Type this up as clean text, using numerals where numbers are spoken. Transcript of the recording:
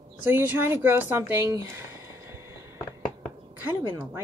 So you're trying to grow something kind of in the light.